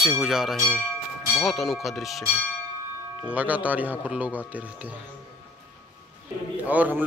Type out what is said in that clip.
से हो जा रहे हैं। बहुत अनोखा दृश्य है, लगातार यहाँ पर लोग आते रहते हैं। और हम।